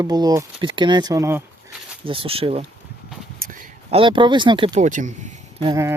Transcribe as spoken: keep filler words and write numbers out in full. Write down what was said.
Було під кінець, воно засушило. Але про висновки потім. Е,